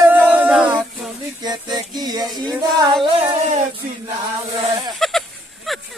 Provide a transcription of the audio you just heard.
তুমি কেতেকীয়ে ইনালে বিনালে।